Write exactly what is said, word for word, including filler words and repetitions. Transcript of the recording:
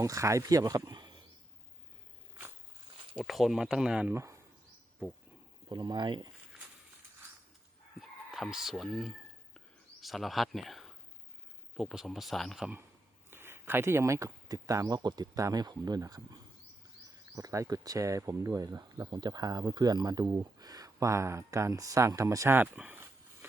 ของขายเพียบแล้วครับ อดทนมาตั้งนานเนาะ ปลูกผลไม้ ทำสวน สารพัดเนี่ย ปลูกผสมผสานครับ ใครที่ยังไม่กดติดตามก็กดติดตามให้ผมด้วยนะครับ กดไลค์กดแชร์ผมด้วย แล้วผมจะพาเพื่อนๆมาดู ว่าการสร้างธรรมชาติ